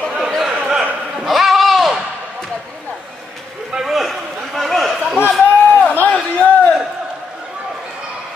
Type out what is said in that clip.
¡Abajo! ¡Mano, señor!